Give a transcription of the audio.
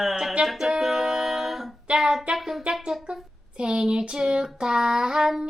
짝짝꿍 짝짝꿍 짝짝꿍. 생일 축하합니다.